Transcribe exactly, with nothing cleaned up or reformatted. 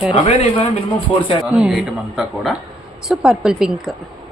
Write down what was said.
అవైనా ఇవైనా minimum four item అంతా కూడా. So purple pink.